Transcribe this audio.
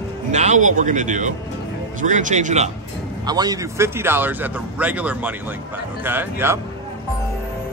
Now what we're gonna do is we're gonna change it up. I want you to do $50 at the regular MoneyLink bet, okay? Yep.